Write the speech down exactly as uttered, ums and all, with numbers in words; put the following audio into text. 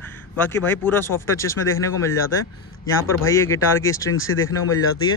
बाकी भाई पूरा सॉफ्ट टच इसमें देखने को मिल जाता है। यहाँ पर भाई ये गिटार की स्ट्रिंग से देखने को मिल जाती है।